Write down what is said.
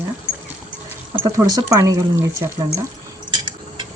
आता थोडंसं पाणी घालून घ्यायचं आपल्याला.